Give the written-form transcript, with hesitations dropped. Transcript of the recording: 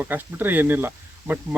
ಅಷ್ಟು ಬಿಟ್ಟರೆ ಏನಿಲ್ಲ. ಬಟ್.